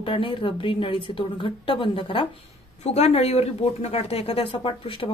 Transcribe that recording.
बोटाने रबरी नळीचे तोंड घट्ट बंद करा. फुगा नळीवरील बोट न काढता एखाद्या सपाट पृष्ठभागावर.